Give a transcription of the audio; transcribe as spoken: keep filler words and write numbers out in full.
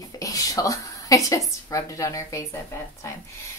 Facial. I just rubbed it on her face at bath time.